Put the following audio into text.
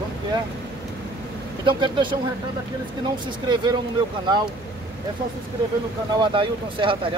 Como que é? Então quero deixar um recado àqueles que não se inscreveram no meu canal. É só se inscrever no canal Adailton Serra Talhada.